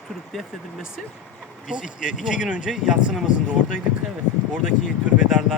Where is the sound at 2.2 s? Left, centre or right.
Centre.